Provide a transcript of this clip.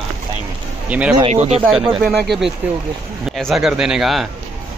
Time है। ये मेरे भाई को गिफ्ट करने का, पहना के भेजते होगे। ऐसा कर देने का।